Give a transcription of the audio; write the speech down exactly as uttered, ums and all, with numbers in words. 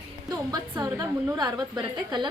ಇದು ಒಂಬತ್ತು ಸಾವಿರದ ಮುನ್ನೂರ ಅರವತ್ತು ಬರುತ್ತೆ. ಕಲರ್.